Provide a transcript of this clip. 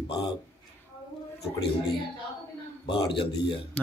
بانہہ چکنی ہوندی، بانہہ اڑ جاندی اے۔